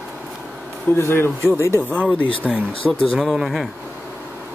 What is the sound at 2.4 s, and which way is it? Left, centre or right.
Speech, centre.